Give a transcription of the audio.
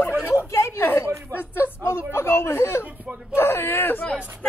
Who gave you this? This motherfucker over here. There he is.